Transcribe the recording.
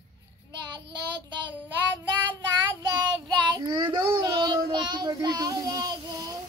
No.